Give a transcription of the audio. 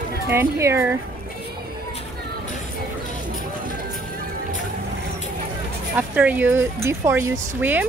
And here, before you swim,